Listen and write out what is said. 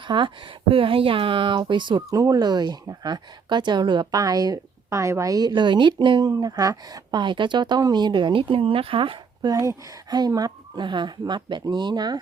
คะ เพื่อให้ยาวไปสุดนู่นเลยนะคะ ก็จะเหลือปลายไว้เลยนิดนึงนะคะ ปลายก็จะต้องมีเหลือนิดนึงนะคะ เพื่อให้มัดนะคะ มัดแบบนี้นะ